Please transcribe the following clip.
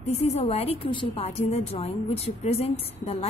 This is a very crucial part in the drawing which represents the